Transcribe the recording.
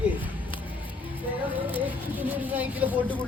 கீழே போட்டு.